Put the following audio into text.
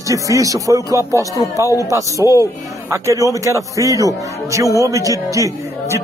Difícil foi o que o apóstolo Paulo passou. Aquele homem que era filho de um homem de